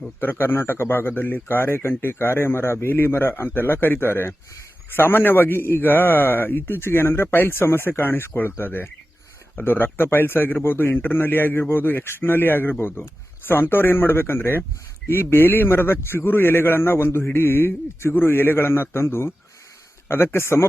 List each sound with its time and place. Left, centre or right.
0.2 s a man's voice: left